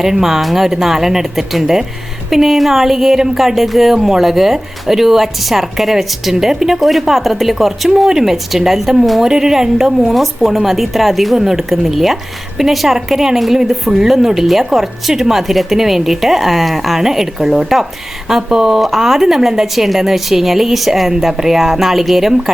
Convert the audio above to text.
മാങ്ങ ഒരു 4 എണ്ണം എടുത്തിട്ടുണ്ട്. പിന്നെ നാളികേരം, കടുക്, മുളക്, ഒരു അച്ച് ശർക്കര വെച്ചിട്ടുണ്ട്. പിന്നെ ഒരു പാത്രത്തിൽ കുറച്ച് മോരും വെച്ചിട്ടുണ്ട്. അതിലത്തെ മോരൊരു 2-3 സ്പൂണ് മതി, ഇത്ര അധികം ഒന്നും എടുക്കുന്നില്ല. പിന്നെ ശർക്കരയാണെങ്കിലും ഇത് ഫുള്ളൊന്നും ഇടില്ല, കുറച്ചൊരു മധുരത്തിന് വേണ്ടിയിട്ട് ആണ് എടുക്കുള്ളൂ കേട്ടോ. അപ്പോൾ ആദ്യം നമ്മൾ എന്താ ചെയ്യേണ്ടതെന്ന് വെച്ച് കഴിഞ്ഞാൽ ഈ എന്താ പറയുക, നാളികേരം,